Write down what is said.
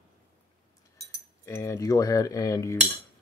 And you go ahead and you